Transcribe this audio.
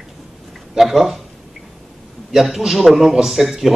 D'accord? Il y a toujours le nombre 7 qui